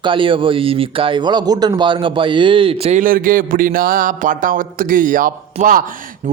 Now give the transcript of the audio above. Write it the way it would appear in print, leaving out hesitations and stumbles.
இவ்வளோ கூட்டம்னு பாருங்கப்பா. ஏய், ட்ரெய்லருக்கே எப்படின்னா பட்டத்துக்கு அப்பா.